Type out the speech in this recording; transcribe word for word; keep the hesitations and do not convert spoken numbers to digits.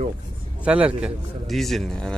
Yo'q. Solarka. Dizelni ana.